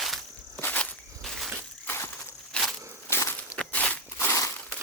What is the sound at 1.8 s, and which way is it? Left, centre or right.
Crushing, left.